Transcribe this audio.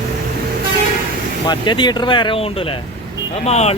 മറ്റേ തിയേറ്റർ വേറെ ഉണ്ടല്ലേ? അത് മാൾ.